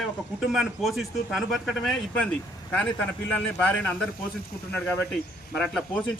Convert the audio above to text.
ఒక కుటుంబాన్ని పోషిస్తూ తను బతకడమే ఇబ్బంది, కానీ తన పిల్లల్ని భార్యని అందరూ పోషించుకుంటున్నాడు కాబట్టి మరి అట్లా.